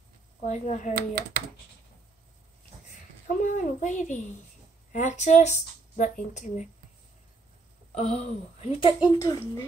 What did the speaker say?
Why is not hurry up? Come on, waiting. Access the internet. Oh, I need the internet.